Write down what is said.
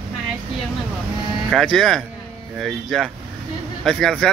ខែជាងហ្នឹងបង ខែជាងអីចាហើយស្ងាត់។